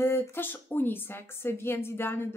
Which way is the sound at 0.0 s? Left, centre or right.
Left.